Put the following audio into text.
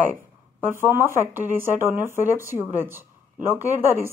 5. Perform a factory reset on your Philips Hue Bridge. Locate the